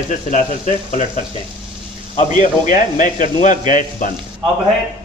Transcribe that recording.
ऐसे स्लाइसर से पलट सकते हैं। अब ये हो गया है, मैं कर दूंगा गैस बंद। अब है।